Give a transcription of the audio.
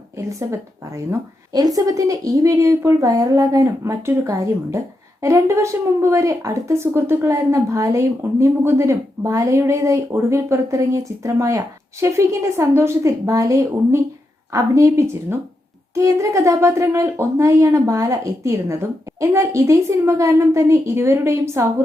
Elizabeth പറയുന്നു. എലിസബത്തിന്റെ ഈ video ഇപ്പോൾ വൈറലാകാനും മറ്റൊരു കാര്യമുണ്ട്. 2 വർഷം മുമ്പ് വരെ അടുത്ത സുഹൃത്തുക്കളായിരുന്ന ബാലയും ഉണ്ണി മുകുന്ദനും ബാലയുടേതായി ഒടുവിൽ പുറത്തിറങ്ങിയ ചിത്രമായ ഷെഫീഖിന്റെ സന്തോഷത്തിൽ ബാലയെ ഉണ്ണി അഭിനയിപ്പിച്ചിരുന്നു. കേന്ദ്ര കഥാപാത്രങ്ങളിൽ ഒന്നായിയാണ് ബാല എത്തിയിരുന്നതും. എന്നാൽ ഇതേ സിനിമ കാരണം തന്നെ ഇരുവരുടെയും സൗഹൃദ